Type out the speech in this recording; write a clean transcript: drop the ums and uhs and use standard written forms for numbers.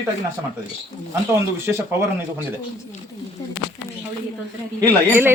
ಆಗಿ ನಾಶ ಮಾಡ್ತದೆ ಇದು. ಅಂತ ಒಂದು ವಿಶೇಷ ಪವರ್ ಅನ್ನು ಇದು ಹೊಂದಿದೆ. ಇಲ್ಲ, ಏನ್.